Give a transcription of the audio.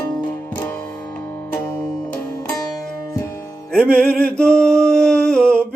Emirdağ.